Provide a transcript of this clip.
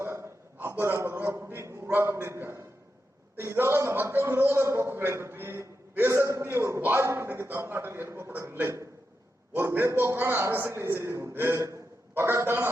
50 50 ரூபா கூட்டி 100 ரூபா கூட்டியிருக்காங்க. இதெல்லாம் இந்த மக்கள் விரோத போக்குகளை பற்றி பேசக்கூடிய ஒரு வாய்ப்பு இன்றைக்கு தமிழ்நாட்டில் எழுப்பப்படவில்லை. ஒரு மேற்போக்கான அரசியலை செய்து கொண்டு பகட்டான.